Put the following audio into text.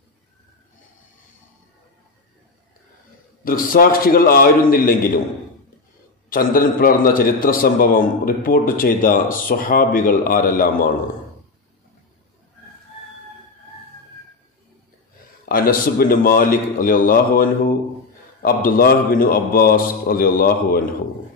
ദൃക്സാക്ഷികൾ ആയിരുന്നില്ലെങ്കിലും ചന്ദ്രൻ പിളർന്ന ചരിത്ര സംഭവം റിപ്പോർട്ട് ചെയ്ത സ്വഹാബികൾ ആരെല്ലാമാണ്? അനസ് ബിൻ മാലിക് റളിയല്ലാഹു അൻഹു, അബ്ദുല്ലാഹ് ബിൻ അബ്ബാസ് റളിയല്ലാഹു അൻഹു.